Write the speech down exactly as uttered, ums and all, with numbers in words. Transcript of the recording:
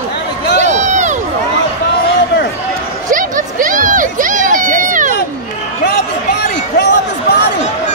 There we go. Go! Don't fall over. Jake, let's go! Get him! Crawl up his body! Crawl up his body!